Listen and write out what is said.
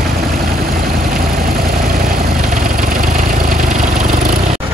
(no speech)